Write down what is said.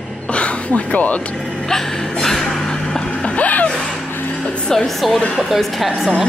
Oh my god. It's so sore to put those caps on.